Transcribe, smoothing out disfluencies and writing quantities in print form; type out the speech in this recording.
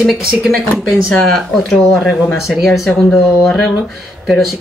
Sí que me compensa otro arreglo más, sería el segundo arreglo, pero sí.